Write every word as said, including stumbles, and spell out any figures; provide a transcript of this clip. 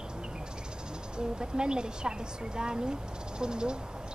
وبتمنى للشعب السوداني كله.